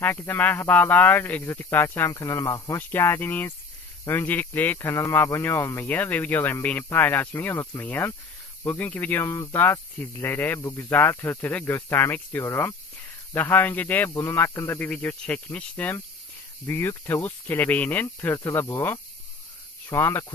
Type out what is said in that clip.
Herkese merhabalar. Egzotik Bahçem kanalıma hoş geldiniz. Öncelikle kanalıma abone olmayı ve videolarımı beğenip paylaşmayı unutmayın. Bugünkü videomuzda sizlere bu güzel tırtırı göstermek istiyorum. Daha önce de bunun hakkında bir video çekmiştim. Büyük tavus kelebeğinin tırtılı bu. Şu anda